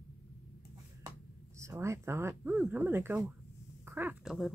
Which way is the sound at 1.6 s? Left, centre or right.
Centre.